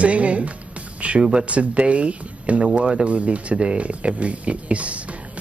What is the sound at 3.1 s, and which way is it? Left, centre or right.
Speech, right.